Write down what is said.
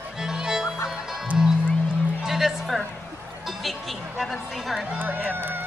Do this for Vicky. Haven't seen her in forever.